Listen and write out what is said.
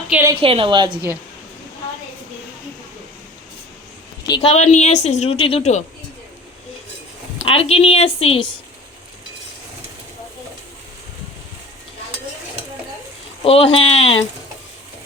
কেড়ে খেয়ে নেবো আজকে। কি খাবার নিয়ে এসছিস? রুটি দুটো। আর কি নিয়ে এসছিস? ও হ্যাঁ।